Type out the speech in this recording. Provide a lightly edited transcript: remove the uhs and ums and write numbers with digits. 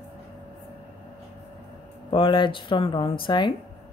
Purl edge from wrong side.